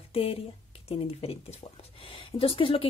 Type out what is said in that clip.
Bacteria, que tienen diferentes formas. Entonces, ¿qué es lo que